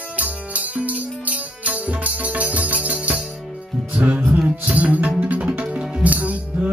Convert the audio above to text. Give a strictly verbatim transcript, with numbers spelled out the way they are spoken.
जहाँ छन्।